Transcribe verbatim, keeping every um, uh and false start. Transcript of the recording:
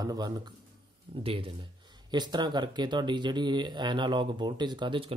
اک دے دینا۔ اس طرح کر کے تہاڈی جیہڑی اینالاگ وولٹیج کاہدے چ۔